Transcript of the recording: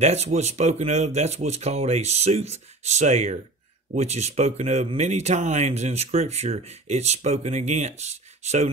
That's what's spoken of. That's what's called a soothsayer, which is spoken of many times in Scripture. It's spoken against. So